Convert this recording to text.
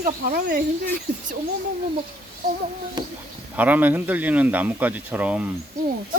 바람에 흔들리듯이 어머머머머 어머머. 바람에 흔들리는 나뭇가지처럼. 어.